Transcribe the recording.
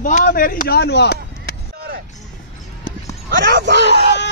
वाह मेरी जान वाह। अरे वाह।